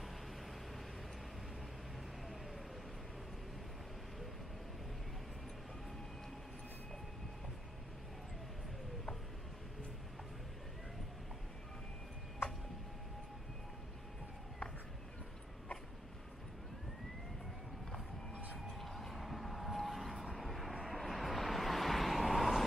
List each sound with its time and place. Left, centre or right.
18.7 s vehicle: centre